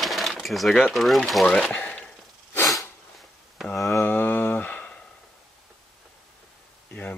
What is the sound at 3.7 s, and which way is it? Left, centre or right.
Mantra, centre.